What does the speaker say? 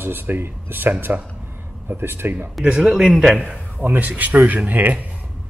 This is the centre of this T-nut. There's a little indent on this extrusion here.